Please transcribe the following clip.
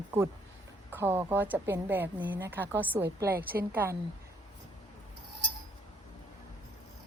กุด คอก็จะเป็นแบบนี้นะคะ ก็สวยแปลกเช่นกัน